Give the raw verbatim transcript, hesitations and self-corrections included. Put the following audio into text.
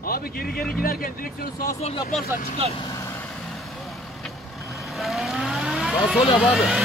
Abi geri geri giderken direksiyonu sağ sol yaparsan çıkar. Sağ sol yap abi.